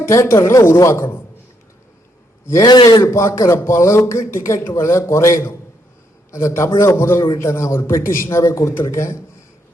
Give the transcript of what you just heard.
தேட்டர்களை உருவாக்கணும். ஏழைகள் பார்க்குற அளவுக்கு டிக்கெட் விலை குறையணும். அந்த தமிழக முதல்வர்கிட்ட நான் ஒரு பெட்டிஷனாகவே கொடுத்துருக்கேன்.